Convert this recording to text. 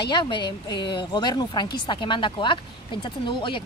Gobernu frankistak emandakoak, pentsatzen dugu horiek.